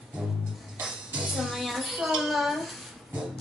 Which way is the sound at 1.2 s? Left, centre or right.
Centre.